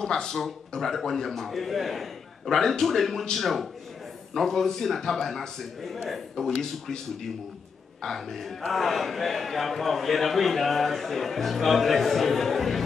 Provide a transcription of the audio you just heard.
Koma so, Awurade ɔnyɛ ma wo. Awurade nto n'anim nkyerɛ wo na ɔfa wo nsie n'ataban no ase ɛwɔ Yesu Kristo din mu. Amen. Amen. Yɛda mo nyinaa ase. God bless you.